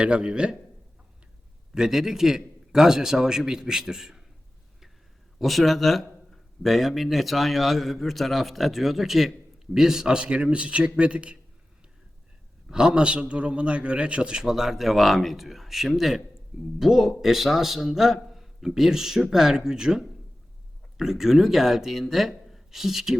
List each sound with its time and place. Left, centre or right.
0.0 s speech: right
1.7 s a man's voice: centre
5.4 s a man's voice: centre; by 11.3 s right
12.7 s a man's voice: centre